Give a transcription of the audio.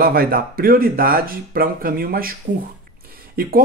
Ela vai dar prioridade para um caminho mais curto. E qual